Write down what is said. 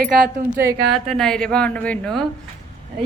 का तुमचं आहे का? तर नाही रे भावंड बहिणो.